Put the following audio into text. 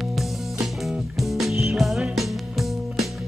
Suave.